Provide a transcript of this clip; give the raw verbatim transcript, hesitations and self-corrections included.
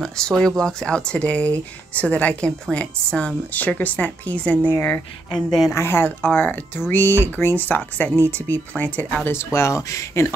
Soil blocks out today so that I can plant some sugar snap peas in there. And then I have our three green stalks that need to be planted out as well. And